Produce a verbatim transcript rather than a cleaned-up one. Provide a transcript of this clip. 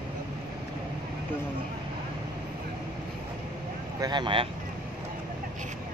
Quay hai máy à?